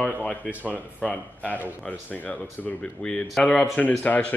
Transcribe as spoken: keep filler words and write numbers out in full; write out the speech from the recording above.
Don't like this one at the front at all. I just think that looks a little bit weird. The other option is to actually